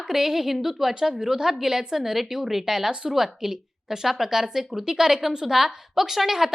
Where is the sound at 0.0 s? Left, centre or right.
Centre.